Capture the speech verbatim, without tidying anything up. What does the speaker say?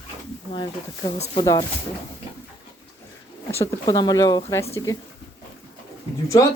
Маю вже таке господарство. А що ти понамальовував хрестики? Дівчата.